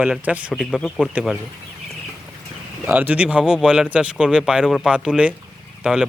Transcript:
Broiler চাষ সঠিকভাবে করতে পারবে। আর যদি ভাবো ব্রয়লার চাষ করবে পায়ের ওপর পা তুলে, তাহলে।